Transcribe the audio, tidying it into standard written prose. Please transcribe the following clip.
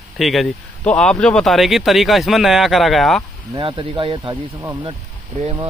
ठीक है जी। तो आप जो बता रहे कि तरीका इसमें नया करा गया, नया तरीका ये था जी, इसमें हमने ट्रे में।